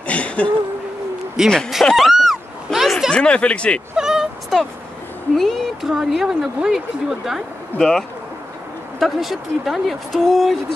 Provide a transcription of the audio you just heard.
Имя? Настя. Зиновьев Алексей. Стоп. Мы про левой ногой вперед, да? Да. Так, на счет три, да, лев? Стой,